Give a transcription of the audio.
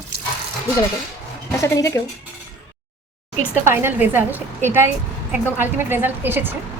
দুজনকে, তার সাথে নিজেকেও। It's the final result. এটাই একদম আলটিমেট রেজাল্ট এসেছে।